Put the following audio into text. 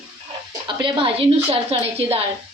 आपल्या भाजीनुसार चण्याची डाळ.